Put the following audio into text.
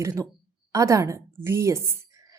അതാണ് VS.